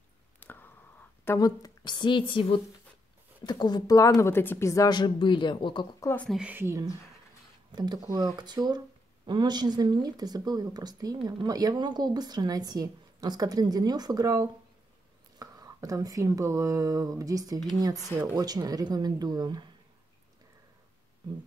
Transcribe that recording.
Там вот все эти вот такого плана вот эти пейзажи были. Ой, какой классный фильм. Там такой актер. Он очень знаменитый, забыл его просто имя. Я его могу быстро найти. Он с Катрин Денёв играл. А там фильм был «Действие в Венеции». Очень рекомендую.